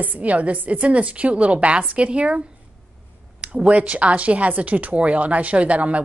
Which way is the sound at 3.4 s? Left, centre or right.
Right.